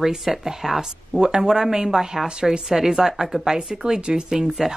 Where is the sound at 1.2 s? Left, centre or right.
Right.